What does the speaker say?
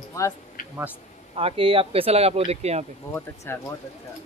मस्त मस्त। आके आप कैसा लगा आप लोग देख के यहाँ पे? बहुत अच्छा है, बहुत अच्छा।